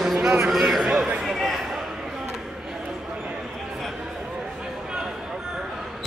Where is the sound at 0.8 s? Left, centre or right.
Right.